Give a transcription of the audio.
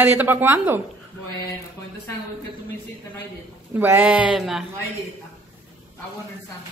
¿La dieta para cuándo? Bueno, con este sándwich que tú me hiciste no hay dieta. Buena. No hay dieta. Está bueno el sándwich.